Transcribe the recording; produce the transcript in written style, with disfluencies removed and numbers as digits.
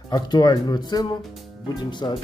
Актуальную цену будем сообщать.